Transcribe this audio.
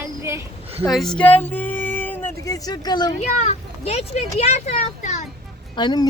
Hoş geldin. Hadi geç bakalım. Ya geçme diğer taraftan. Annem.